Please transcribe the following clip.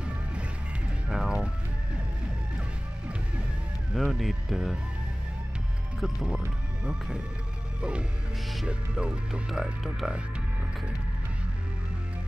Ow. No need to... Good lord. Okay. Oh, shit. No, don't die. Don't die. Okay.